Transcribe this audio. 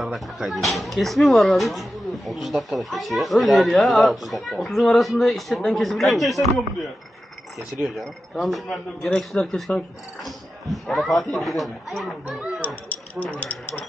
Dakika kaydediyor. Kesimi var abi hiç. 30 dakikada kesiyor. Öyle değil ya. Bir daha 30 dakika. 30'un arasında işletmen kesebiliyor Ben musun? kesemiyorum diyor. Kesiliyor canım. Tamam. Gereksizler kes kanki. Orada Fatih ilgileniyor.